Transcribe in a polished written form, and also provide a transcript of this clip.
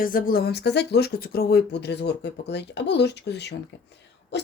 Забула вам сказати, ложку цукрової пудри з горкою покладіть або ложечку згущенки. Ось.